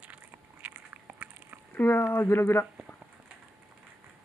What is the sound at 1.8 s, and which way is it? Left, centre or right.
Speech, left.